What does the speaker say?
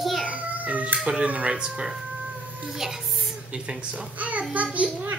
Here. And did you put it in the right square? Yes. You think so? Mm-hmm.